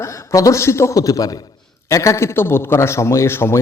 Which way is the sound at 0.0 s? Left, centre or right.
Left.